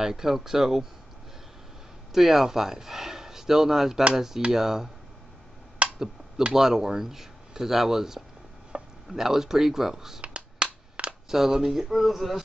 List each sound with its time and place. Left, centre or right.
0.0 s speech: centre
2.1 s speech: centre
5.8 s a sound: right
6.5 s speech: centre
8.7 s chopping: right
9.1 s speech: centre
10.2 s a sound: right
11.2 s speech: centre